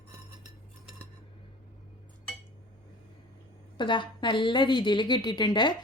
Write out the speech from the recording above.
അപ്പോൾ ഇതാ നല്ല രീതിയിൽ കിട്ടിയിട്ടുണ്ട്.